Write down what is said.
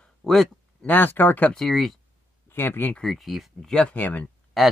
With NASCAR Cup Series champion crew chief Jeff Hammond as